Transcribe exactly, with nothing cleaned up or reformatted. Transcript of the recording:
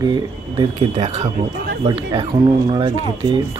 দেরকে দেখাবো, বাট এখনও ওনারা ঘেটে।